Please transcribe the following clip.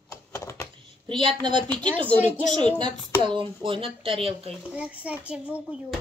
Приятного аппетита, говорю, кушают над столом. Ой, над тарелкой. Я, кстати, в углу.